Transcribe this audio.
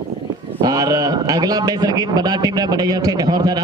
और अगला मैच लगी बड़ा टीम ने मैनेजर ठे नेहर।